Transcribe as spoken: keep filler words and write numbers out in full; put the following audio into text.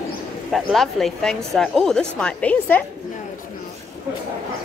But lovely things though. Oh, this might be, is that? No, it's not.